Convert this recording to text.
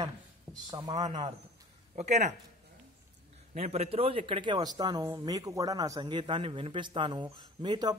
సమానార్థం. ఓకేనా? నేను ప్రతిరోజు ఇక్కడికే వస్తాను, మీకు కూడా నా సంగీతాన్ని వినిపిస్తాను, మీతో.